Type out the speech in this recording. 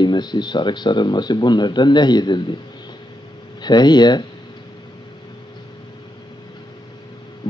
Giymesi, sarık sarılması bunlardan nehyedildi. Fehiye.